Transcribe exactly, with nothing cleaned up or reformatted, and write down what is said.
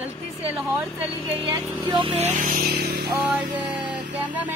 गलती से लाहौर चली गई है छुट्टियों पे और कैमरा।